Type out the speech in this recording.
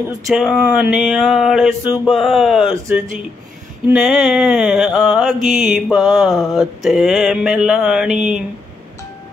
उछाने आले सुभाष जी ने आगी बात मिलानी।